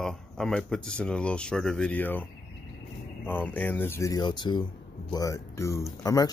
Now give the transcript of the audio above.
I might put this in a little shorter video, and this video too. But dude, I'm actually